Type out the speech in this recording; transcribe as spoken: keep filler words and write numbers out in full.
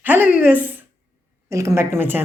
Hello viewers, welcome back to my channel.